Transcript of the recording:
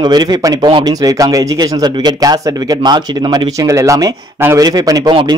Verify பண்ணிப்போம் அப்படின்னு சொல்லியிருக்காங்க. Education certificate, caste certificate, mark sheet இந்த மாதிரி விஷயங்கள் எல்லாமே நாங்க வெரிஃபை பண்ணிப்போம் அப்படின்னு.